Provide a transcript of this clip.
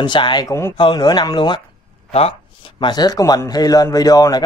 Mình xài cũng hơn nửa năm luôn á. Đó, mà sở thích của mình khi lên video này.